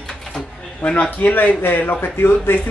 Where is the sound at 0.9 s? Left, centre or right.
Left.